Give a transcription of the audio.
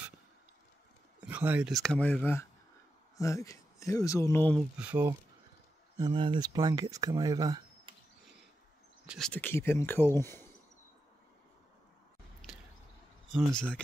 The cloud has come over. Look, it was all normal before, and now this blanket's come over just to keep him cool. Honestly, I